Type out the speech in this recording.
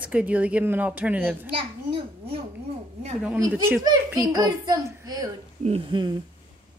That's good, Yuli. Give him an alternative. No, no, no, no, no. We don't want him to chew people. Some food. Mm-hmm.